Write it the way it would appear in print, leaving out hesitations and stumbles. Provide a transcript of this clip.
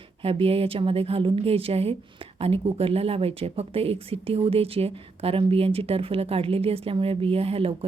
ह्या बिया याच्यामध्ये घालून घ्यायच्या आहे आणि कुकरला लावायचे आहे. फक्त एक सिट्टी होऊ द्यायची आहे, कारण बियांची टरफलं काढलेली असल्यामुळे बिया ह्या लवकर.